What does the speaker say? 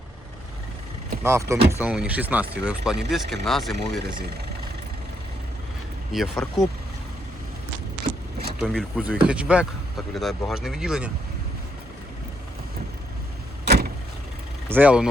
На автомобіль встановлені 16 легкосплавні диски на зимовій резині. Є фаркоп. Автомобіль в кузові хетчбек. Так виглядає багажне відділення. Заявлено.